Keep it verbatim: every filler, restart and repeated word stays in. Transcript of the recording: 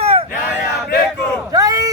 ನ್ಯಾಯ ಬೇಕು. ಜೈ.